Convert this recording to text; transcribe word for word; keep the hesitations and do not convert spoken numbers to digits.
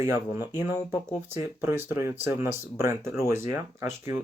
Заявлено і на упаковці пристрою, це в нас бренд Rozia H Q.